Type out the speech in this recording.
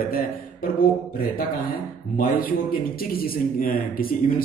रहता है, पर वो रहता कहाँ है, मायोस्फीयर के नीचे किसी इम्यून।